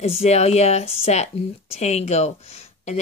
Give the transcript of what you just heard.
Azalea Satin Tango. And